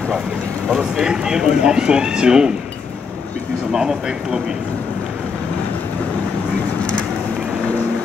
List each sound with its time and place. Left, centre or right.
0.7 s speech: centre
3.7 s speech: centre